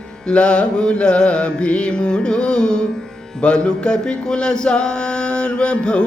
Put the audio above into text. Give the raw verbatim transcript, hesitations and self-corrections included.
లావుల భీముడు బలు కపికుల సార్వభౌ.